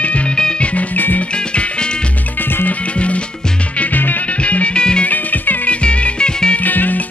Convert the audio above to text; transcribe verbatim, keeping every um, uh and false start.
(no speech)